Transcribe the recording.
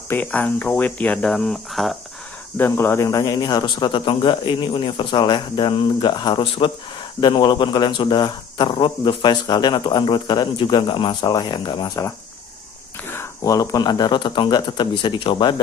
Android ya. Dan kalau ada yang tanya ini harus root atau enggak, ini universal ya dan enggak harus root. Dan walaupun kalian sudah terroot device kalian atau Android kalian juga enggak masalah ya, enggak masalah. Walaupun ada root atau enggak tetap bisa dicoba.